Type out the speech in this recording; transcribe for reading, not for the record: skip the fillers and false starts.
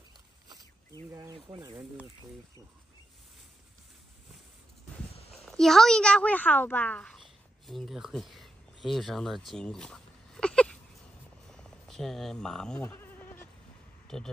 应该过两天就恢复。以后应该会好吧？应该会，没有伤到筋骨吧？现在麻木了。这。